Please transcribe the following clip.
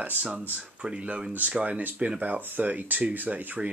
That sun's pretty low in the sky and it's been about 32, 33